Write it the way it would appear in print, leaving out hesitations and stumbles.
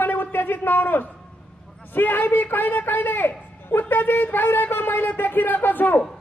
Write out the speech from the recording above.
पनि उत्तेजित नहुनुहोस्। सीआईबी कहिले कहिले उत्तेजित भइरहेको मैले देखिरहेको छु।